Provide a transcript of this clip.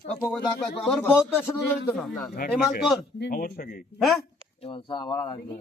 তোর বউ তো এর সাথে জড়িত না, এই মাল তোর। সমস্যা কি? হ্যাঁ।